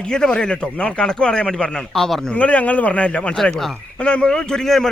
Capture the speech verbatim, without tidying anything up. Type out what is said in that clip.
വർഗീയത പറയല്ലോ കേട്ടോ, നമ്മൾ കണക്ക് പറയാൻ വേണ്ടി പറഞ്ഞാണ്. ആ, പറഞ്ഞു. നിങ്ങൾ ഞങ്ങൾ പറഞ്ഞില്ല, മനസ്സിലായിക്കോളൂ. എന്നാ ചുരുങ്ങിയ.